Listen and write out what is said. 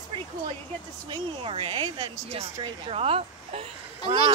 It's pretty cool. You get to swing more, eh? Than just straight drop. And then